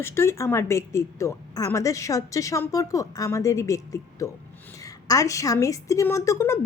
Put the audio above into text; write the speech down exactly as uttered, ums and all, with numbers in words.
আমার ব্যক্তিত্ব, আমাদের স্বচ্ছ সম্পর্ক আমাদেরই ব্যক্তিত্ব। আর স্বামী স্ত্রীর মধ্যে কোনো।